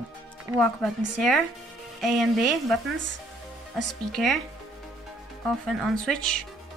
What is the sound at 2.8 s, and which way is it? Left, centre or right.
Speech, right.